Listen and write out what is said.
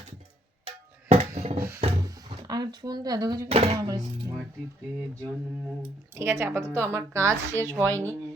আর শুনতো এত কিছু কেন আবার। মাটিতে জন্ম। ঠিক আছে, আপাতত আমার কাজ শেষ হয়নি।